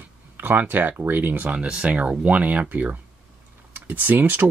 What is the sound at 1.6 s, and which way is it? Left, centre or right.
Speech, right.